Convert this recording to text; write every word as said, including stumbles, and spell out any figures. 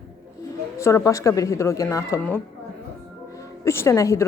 Sonra başqa bir hidrogen atomu. üç dənə hidrogen.